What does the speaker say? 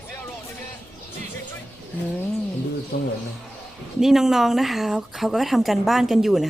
นี่น้องๆนะคะ เขาก็ทำการบ้านกันอยู่นะ。